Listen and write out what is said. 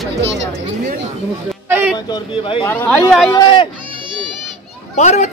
आइए आइए। पार्वती।